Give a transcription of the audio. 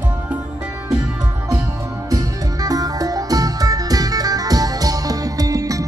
(no speech)